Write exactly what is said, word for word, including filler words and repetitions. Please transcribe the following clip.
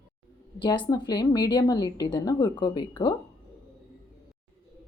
ಗ್ಯಾಸ್ನ flame ಮೀಡಿಯಮಲ್ಲಿ ಇಟ್ಟು ಇದನ್ನು ಹುರ್ಕೋಬೇಕು.